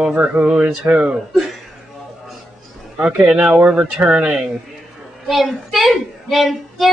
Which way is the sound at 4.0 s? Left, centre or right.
Right.